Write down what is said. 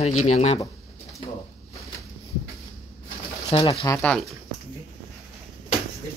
ได้ยินยังมาบ่ บ่ ใช่ราคาตั้ง